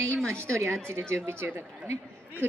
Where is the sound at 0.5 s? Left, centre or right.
Right.